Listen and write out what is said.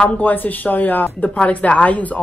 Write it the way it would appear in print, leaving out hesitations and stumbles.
I'm going to show y'all the products that I use.